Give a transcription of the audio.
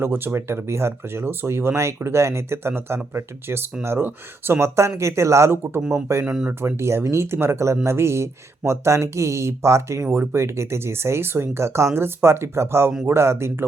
కూర్చోబెట్టారు బీహార్ ప్రజలు. సో యువ నాయకుడిగా ఆయన అయితే తను తాను ప్రొటెక్ట్ చేసుకున్నారు. సో మొత్తానికైతే లాలు కుటుంబం పైన ఉన్నటువంటి అవినీతి మరకలన్నవి మొత్తానికి ఈ పార్టీని ఓడిపోయేట్టుకైతే చేశాయి. సో ఇంకా కాంగ్రెస్ పార్టీ ప్రభావం కూడా దీంట్లో.